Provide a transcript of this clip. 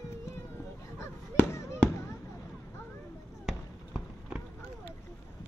あ、緑と赤が青も。